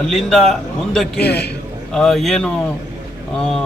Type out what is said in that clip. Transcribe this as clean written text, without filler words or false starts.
ಅಲ್ಲಿಂದ ಮುಂದಕ್ಕೆ ಏನು.